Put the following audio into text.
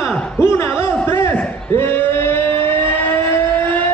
1, 2, 3.